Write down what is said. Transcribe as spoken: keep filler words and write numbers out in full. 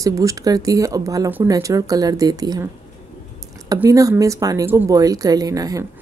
Boost करती है और बालों को नेचुरल कलर देती है। अभी ना हमें इस पानी को बॉईल कर लेना है।